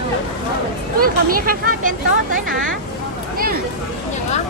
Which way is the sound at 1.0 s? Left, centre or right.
Right.